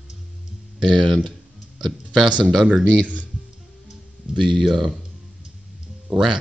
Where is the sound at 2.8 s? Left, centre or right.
Right.